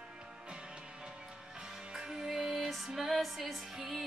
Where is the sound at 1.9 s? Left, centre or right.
Centre.